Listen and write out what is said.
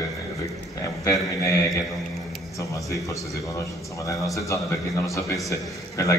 È un termine che non, insomma, sì, forse si conosce, insomma, nelle nostre zone, per chi non lo sapesse, quella